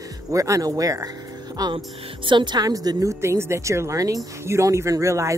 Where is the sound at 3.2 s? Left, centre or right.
Right.